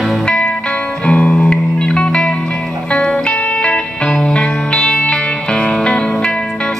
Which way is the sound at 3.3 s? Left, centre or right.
Left.